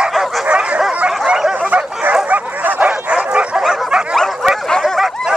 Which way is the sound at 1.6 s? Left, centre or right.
Right.